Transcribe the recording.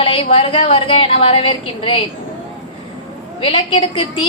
வருக வருக என வரவேற்கின்றேன். விளக்கிற்கு தீ.